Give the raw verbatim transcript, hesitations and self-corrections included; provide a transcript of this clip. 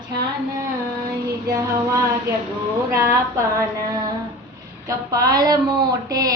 छान, हिजा हवा गोरा पान, कपाळ मोठे.